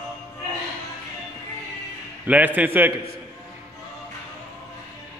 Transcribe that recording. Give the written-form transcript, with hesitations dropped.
Last 10 seconds.